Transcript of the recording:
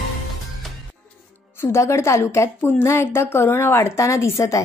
सुधागड तालुक्यात पुन्हा एकदा करोना वाढताना दिसत आहे.